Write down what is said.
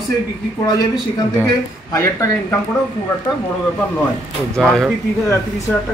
বিক্রি করা যাবে, সেখান থেকে 1000 টাকা ইনকাম করাও খুব একটা বড় ব্যাপার নয়। যাই হোক। 30,000 টাকা।